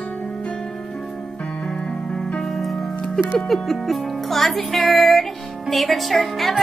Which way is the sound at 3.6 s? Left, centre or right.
Centre.